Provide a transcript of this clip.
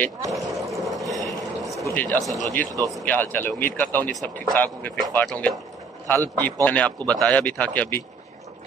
जी तो दोस्तों, क्या हाल चाल है? उम्मीद करता हूँ जी सब ठीक ठाक होंगे, फिट फाट होंगे। थल की मैंने आपको बताया भी था कि अभी।